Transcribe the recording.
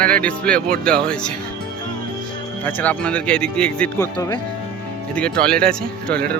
একটা display board দেওয়া হয়েছে। তাছাড়া আপনাদেরকে এদিক দিয়ে এক্সিট করতে হবে। এদিকে টয়লেট আছে, টয়লেটের।